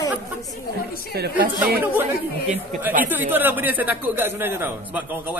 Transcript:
So lepas ni mungkin Itu adalah benda yang saya takut kat sebenarnya tau. Sebab kawan-kawan.